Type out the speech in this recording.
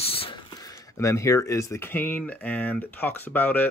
And then here is the cane and it talks about it.